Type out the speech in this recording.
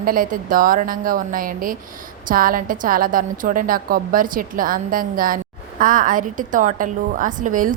ఎండలు అయితే దారుణంగా ఉన్నాయండి. చాలా అంటే చాలా దారుణం. చూడండి ఆ కొబ్బరి చెట్లు అందంగా, ఆ అరటి తోటలు అసలు.